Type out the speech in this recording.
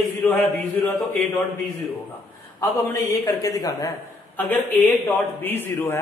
0 है, B 0 है, तो A dot B 0 होगा। अब हमने ये करके दिखाना है, अगर A dot B 0 है।